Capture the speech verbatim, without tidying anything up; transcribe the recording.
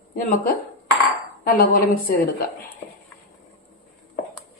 ഇനി നമുക്ക് നല്ലപോലെ മിക്സ് ചെയ്തെടുക്കാം.